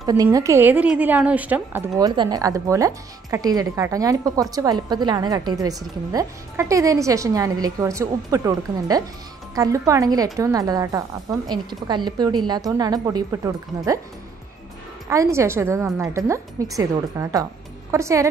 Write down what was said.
അപ്പം നിങ്ങൾക്ക് ഏത് രീതിയിലാണോ ഇഷ്ടം അതുപോലെ കട്ട് ചെയ്തെടുക്കാം കേട്ടോ. ഞാനിപ്പോൾ കുറച്ച് വലുപ്പത്തിലാണ് കട്ട് ചെയ്ത് വെച്ചിരിക്കുന്നത്. കട്ട് ചെയ്തതിന് ശേഷം ഞാനിതിലേക്ക് കുറച്ച് ഉപ്പിട്ട് കൊടുക്കുന്നുണ്ട്. കല്ലുപ്പാണെങ്കിൽ ഏറ്റവും നല്ലതാട്ടോ. അപ്പം എനിക്കിപ്പോൾ കല്ലുപ്പ് ഇവിടെ ഇല്ലാത്തതുകൊണ്ടാണ് പൊടിയുപ്പിട്ട് കൊടുക്കുന്നത്. അതിനുശേഷം ഇത് നന്നായിട്ടൊന്ന് മിക്സ് ചെയ്ത് കൊടുക്കണം കേട്ടോ. കുറച്ച് നേരം.